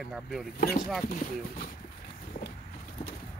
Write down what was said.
And I built it just like he built it.